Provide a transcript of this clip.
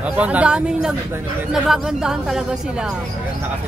Ang daming nagagandahan talaga sila. Maganda kasi.